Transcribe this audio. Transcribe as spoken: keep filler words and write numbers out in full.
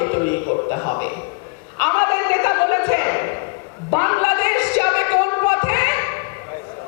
তৈরি করতে হবে। আমাদের নেতা বলেছেন, বাংলাদেশ যাবে কোন পথে?